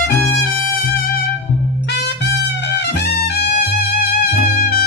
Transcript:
(no speech)